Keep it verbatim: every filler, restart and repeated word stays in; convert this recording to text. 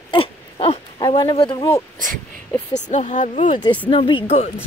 Oh, I went over the root. If it's not hard root, it's not be good.